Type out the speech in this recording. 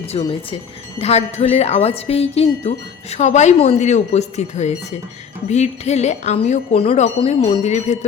জমেছে। ঢাক ঢোলের আওয়াজ পেয়েই কিন্তু সবাই মন্দিরে উপস্থিত হয়েছে। ভিড় ঠেলে আমিও কোনো রকমে মন্দিরের ভেতর।